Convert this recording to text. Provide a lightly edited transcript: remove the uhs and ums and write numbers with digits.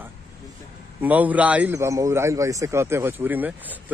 मौराइल बा, मौराइल बा इसे कहते हैं भोजपुरी में। तो।